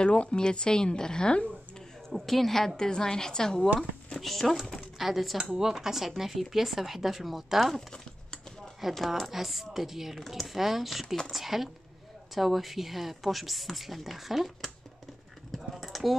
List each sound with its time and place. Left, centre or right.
0.0 s a woman's voice: left
2.0 s a woman's voice: centre
5.4 s speech: centre
7.7 s a sound: centre
8.9 s a woman's voice: centre
9.3 s speech: centre
10.2 s speech: centre
10.5 s speech: centre
15.5 s typing: centre